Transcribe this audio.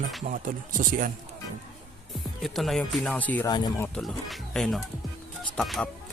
Mga tol, susian. Ito na yung pinakasira niya, mga tol. Oh. Ayun oh, stock up.